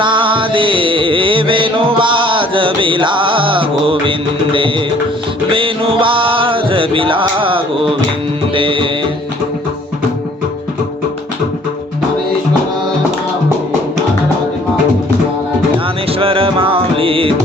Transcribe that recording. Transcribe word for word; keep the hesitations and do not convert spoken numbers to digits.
नादे वेणू वाजविला गोविंदे, वेणू वाजविला गोविंदे. ज्ञानेश्वर माऊली. ज्ञानेश्वर माऊली.